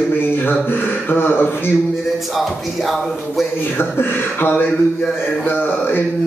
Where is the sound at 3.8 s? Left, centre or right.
Left.